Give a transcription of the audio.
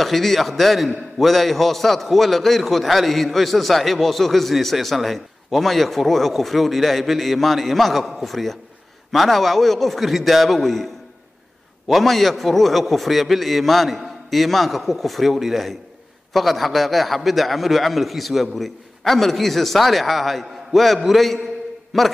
Muttakhidii akhdaanin wadaay hoosaad kuwa le qayrkood xaal yihiin oysan saaxiib hoosoo ka sinaysa aysan lahayn. Waman yakfur ruuxu kufriyow Ilaahay biliimaani iimaanka ku kufriya, macnaha waxaa weeye qofkii ridaabo weeye. Waman yakfur ruuxu kufriya biliimaani iimaanka ku kufriyow Ilaahay, faqad xaqeeqee xabida camaluhu camalkiisa waa buray, camalkiisa saalixa ahay waa buray.